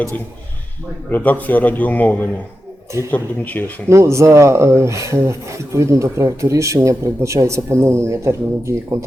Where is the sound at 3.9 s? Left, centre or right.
Right.